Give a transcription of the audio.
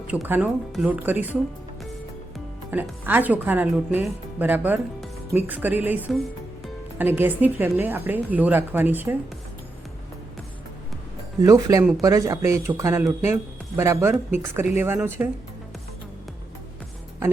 ચોખાનો લોટ કરીશું અને આ ચોખાના લોટને બરાબર મિક્સ કરી લઈશું અને ગેસની ફ્લેમને આપણે લો રાખવાની છે. લો ફ્લેમ ઉપર જ આપણે ચોખાના લોટને બરાબર મિક્સ કરી લેવાનો છે. અને